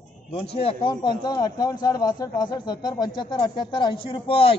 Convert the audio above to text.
251, 55, 58, 60, 62, 65, 70, 75, 78, 80 रुपये.